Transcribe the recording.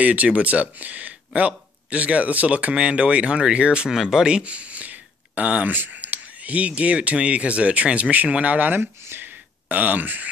YouTube, what's up? Well, just got this little Commando 800 here from my buddy. He gave it to me because the transmission went out on him.